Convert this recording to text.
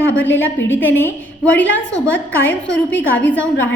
घाबरलेल्या पीडितेने वडिलांसोबत कायमस्वरूपी गावी जाऊन राहण्याचा.